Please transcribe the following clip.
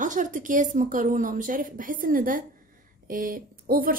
10 اكياس مكرونه، مش عارف، بحس ان ده over.